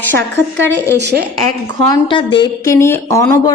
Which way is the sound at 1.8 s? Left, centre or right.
Centre.